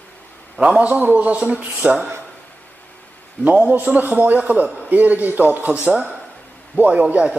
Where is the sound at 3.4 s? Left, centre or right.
Right.